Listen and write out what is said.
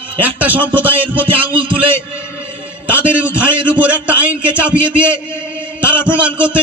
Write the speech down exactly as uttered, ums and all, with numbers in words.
একটা সম্প্রদায়ের প্রতি আঙুল তুলে তাদের ঘাড়ের উপর একটা আইনকে চাপিয়ে দিয়ে তারা প্রমাণ করতে।